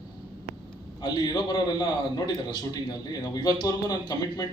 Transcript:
ಅಲ್ಲಿ ಇರೋ ಬರೋರೆಲ್ಲ ನೋಡಿದಾರೆ ಶೂಟಿಂಗಲ್ಲಿ. ನಾವು ಇವತ್ತವರೆಗೂ ನಾನು ಕಮಿಟ್ಮೆಂಟ್.